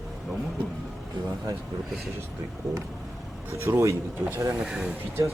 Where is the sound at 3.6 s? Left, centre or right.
Right.